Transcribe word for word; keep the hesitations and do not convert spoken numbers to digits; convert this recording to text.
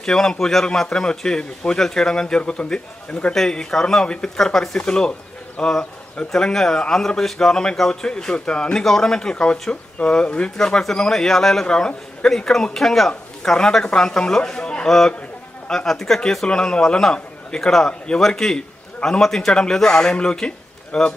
కేవలం పూజారులు మాత్రమే వచ్చి పూజలు చేయడం కానీ జరుగుతుంది. ఎందుకంటే ఈ కరోనా విపత్కర పరిస్థితుల్లో తెలంగాణ ఆంధ్రప్రదేశ్ గవర్నమెంట్ కావచ్చు, ఇటు అన్ని గవర్నమెంట్లు కావచ్చు, విపత్కర పరిస్థితుల్లో కూడా ఏ ఆలయాలకు రావడం. కానీ ఇక్కడ ముఖ్యంగా కర్ణాటక ప్రాంతంలో అధిక కేసులు ఉన్నందు వలన ఇక్కడ ఎవరికి అనుమతించడం లేదు ఆలయంలోకి.